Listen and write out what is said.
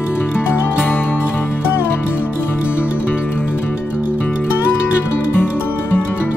(no speech)